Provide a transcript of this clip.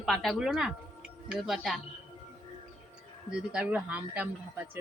পাতাগুলো না, পাতা যদি কারোর হাম টাম ঘাপাচ্ছে।